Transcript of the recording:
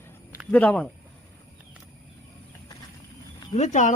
ഇത് ഡാമാണ്. ഇത്.